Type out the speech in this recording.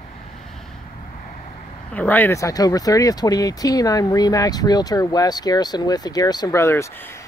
All right, it's October 30th, 2018. I'm RE/MAX Realtor Wes Garrison with the Garrison Brothers.